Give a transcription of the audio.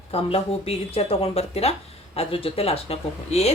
ಕಮಲ ಹೂ ಬೀಜ ತೊಗೊಂಡು ಬರ್ತೀರಾ, ಅದ್ರ ಜೊತೆಲಿ ಅರ್ಶಿನ ಕುಂಕುಮ. ಏನು.